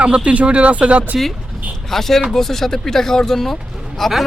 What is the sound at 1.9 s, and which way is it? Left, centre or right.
Speech, centre.